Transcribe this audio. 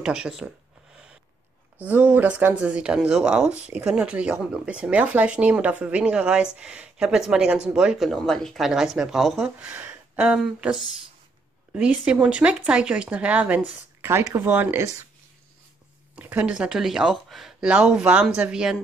Futterschüssel. So, das Ganze sieht dann so aus. Ihr könnt natürlich auch ein bisschen mehr Fleisch nehmen und dafür weniger Reis. Ich habe jetzt mal den ganzen Beutel genommen, weil ich keinen Reis mehr brauche. Wie es dem Hund schmeckt, zeige ich euch nachher, wenn es kalt geworden ist. Ihr könnt es natürlich auch lauwarm servieren.